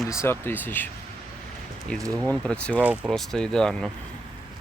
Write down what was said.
70 тисяч. І двигун працював просто ідеально.